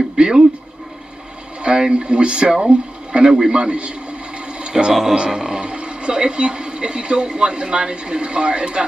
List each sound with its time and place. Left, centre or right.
0.2 s speech: right
1.6 s a sound: right
2.0 s a man's voice: right
4.6 s toilet flush: right
5.1 s a sound: right
7.2 s speech: right